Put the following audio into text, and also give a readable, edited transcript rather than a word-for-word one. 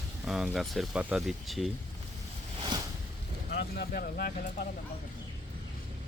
গাছের পাতা দিচ্ছি।